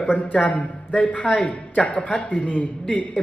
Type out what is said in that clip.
วันจันทร์ได้ไพ่จักรพรรดินี The.